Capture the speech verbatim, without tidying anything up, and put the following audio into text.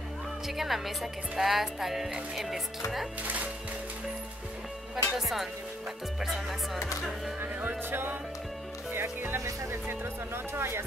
Chequen la mesa que está hasta el, en la esquina. ¿Cuántos son? ¿Cuántas personas son? Ocho. Aquí en la mesa del centro son ocho, allá.